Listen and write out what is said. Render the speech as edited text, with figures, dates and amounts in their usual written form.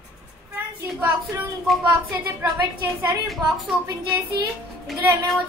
Friends, ఈ box లో ఇంకో బాక్స్ అయితే ప్రొవైడ్ చేశారు. ఈ బాక్స్ ఓపెన్ చేసి ఇందులో ఏమేమి.